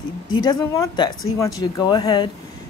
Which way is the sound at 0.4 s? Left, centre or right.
Centre.